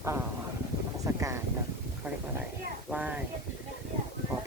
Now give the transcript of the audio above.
นมัสการนะเขาเรียกว่าอะไรไหว้ ขอ